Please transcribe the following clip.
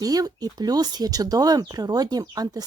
І плюс є чудовим природнім антисептиком.